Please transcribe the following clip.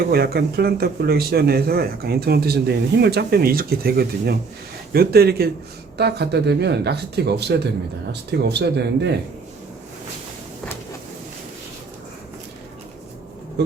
약간 plantar flexion에서 약간 internal rotation 되어 있는 힘을 쫙 빼면 이렇게 되거든요. 요때 이렇게 딱 갖다 대면 laxity가 없어야 됩니다. Laxity가 없어야 되는데.